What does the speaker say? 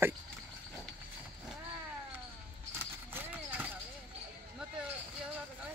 Ay. Me duele la cabeza. ¿No te dio dolor de cabeza?